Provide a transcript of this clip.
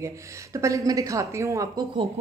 है। तो पहले मैं दिखाती हूँ आपको खो खो।